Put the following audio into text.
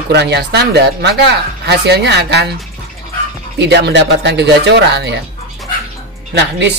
Ukuran yang standar, maka hasilnya akan tidak mendapatkan kegacoran ya. Nah, di